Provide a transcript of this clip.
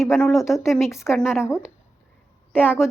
बनवलं होतं ते मिक्स करणार आहोत. ते अगोदर.